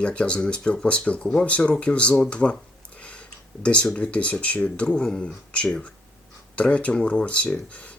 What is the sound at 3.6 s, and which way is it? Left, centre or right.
Speech, left.